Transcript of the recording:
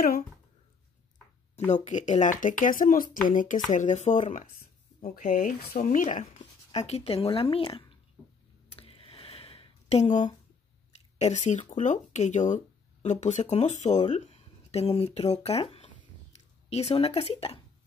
Pero el arte que hacemos tiene que ser de formas, ¿ok? So mira, aquí tengo la mía. Tengo el círculo que yo lo puse como sol. Tengo mi troca. Hice una casita.